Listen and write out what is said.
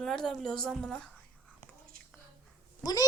Nereden biliyoruz lan buna? Bu ne?